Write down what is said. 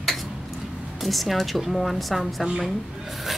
នេះស្ងោរជ្រក់មាន់សំសាមិញ។